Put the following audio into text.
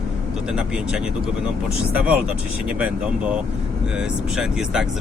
To te napięcia niedługo będą po 300 V. Oczywiście nie będą, bo sprzęt jest tak.